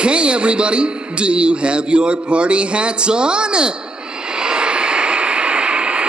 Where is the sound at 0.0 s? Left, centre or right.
Right.